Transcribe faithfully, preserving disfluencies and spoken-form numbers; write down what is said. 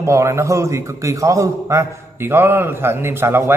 Bò này nó hư thì cực kỳ khó hư ha, chỉ có anh em xài lâu quá.